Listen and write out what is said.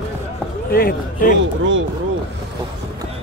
إيه إيه. رو رو.